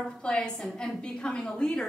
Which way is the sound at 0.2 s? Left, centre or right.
Centre.